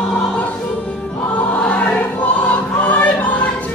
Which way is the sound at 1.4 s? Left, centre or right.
Left.